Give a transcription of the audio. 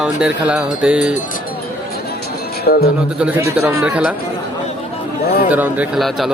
রাউন্ডের খেলা চালু হতে চলেছে। দ্বিতীয় রাউন্ডের খেলা, দ্বিতীয় রাউন্ডের খেলা চালু।